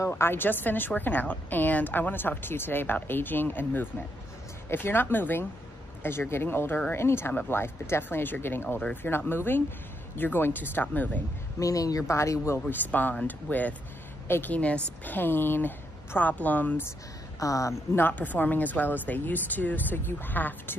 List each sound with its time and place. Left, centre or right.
0.1 s a woman's voice: left
11.6 s speech: left
12.5 s a woman's voice: left
17.4 s a woman's voice: left
17.9 s a woman's voice: left